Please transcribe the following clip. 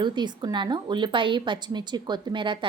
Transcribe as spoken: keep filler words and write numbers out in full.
తీసుకున్నాను. ఉల్లిపాయ, పచ్చిమిర్చి, కొత్తిమీర.